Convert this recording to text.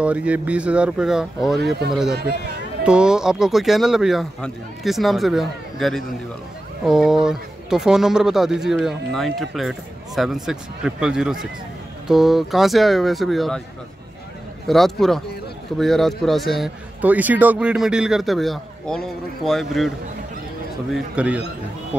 और ये 20,000 रुपये का और ये 15,000 रुपये। तो आपका कोई कैनल है भैया? हाँ जी। किस नाम से भैया? गैरी दंदी वाला। और तो फ़ोन नंबर बता दीजिए भैया। 9888760006। तो कहाँ से आए हो वैसे भैया? राजपुरा। तो भैया राजपुरा से हैं। तो इसी डॉग ब्रीड में डील करते हैं भैया? All over toy breed सभी करी जाते हैं।